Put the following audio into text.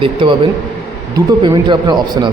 দেখতে পাবেন দুটো পেমেন্টের আপনার অপশান।